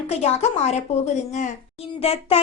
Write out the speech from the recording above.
வாழ்க்கையாக மாறப்போகுதுங்க. இந்த.